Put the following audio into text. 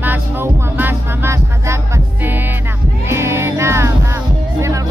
ממש ממש ממש חזק בסצנה, אין אהבה.